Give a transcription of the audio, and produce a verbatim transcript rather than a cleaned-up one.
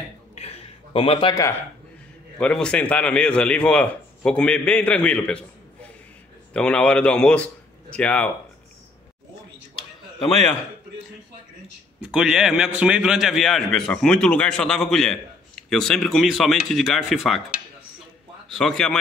Vamos atacar. Agora eu vou sentar na mesa ali, vou, vou comer bem tranquilo, pessoal. Estamos na hora do almoço. Tchau. Tamo aí, ó. Colher, me acostumei durante a viagem, pessoal. Muito lugar só dava colher. Eu sempre comi somente de garfo e faca. Só que a